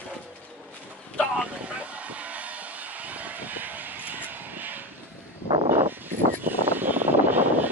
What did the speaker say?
Dog.